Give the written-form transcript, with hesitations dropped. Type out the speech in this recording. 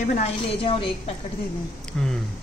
बनाई ले जाएं और एक पैकेट दे दें।